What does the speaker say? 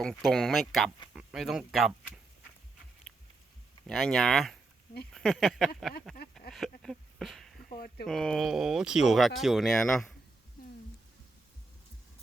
ตรงๆ ไม่กลับ ไม่ต้องกลับ หยาหยา โคตร โอ้คิวค่ะคิวเนี่ยเนาะ อืม